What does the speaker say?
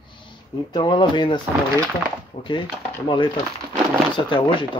Então ela vem nessa maleta, ok? A maleta existe até hoje, tá?